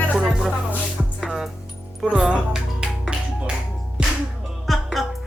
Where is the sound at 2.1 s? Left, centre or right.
Centre.